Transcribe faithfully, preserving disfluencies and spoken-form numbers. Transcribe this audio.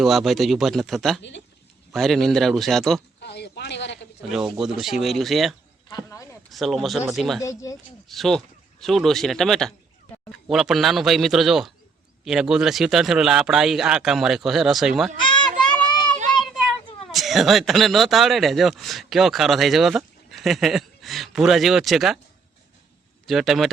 આ ભાઈ તો ઊભા જ નથી થતા, ભારે નિંદ્રાડું છે આ તો. જો ગોદડું સીવાઈ રહ્યું છે. સલો મસલમાં ધીમા. શું શું ડોસીને ટમેટા ઓલા પણ નાનો ભાઈ મિત્રો જો એને ગોદડા સીવતા નથી, એટલે આપણે આ આ કામમાં રાખ્યો છે રસોઈમાં. હવે તને નહોતા આવડે ને? જો કેવો ખારો થાય છે તો પૂરા જેવો જ છે કા? જો ટમેટા.